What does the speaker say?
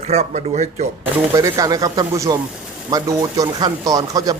ครับมาดูให้จบ ดูไปด้วยกันนะครับท่านผู้ชม มาดูจนขั้นตอนเขาจะ